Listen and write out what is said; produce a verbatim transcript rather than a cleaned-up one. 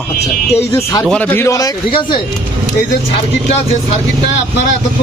আচ্ছা, এই যে সার্কিটটা দোকানে ভিড় অনেক। ঠিক আছে, এই যে সার্কিটটা, যে সার্কিটটা আপনারা এতক্ষণ।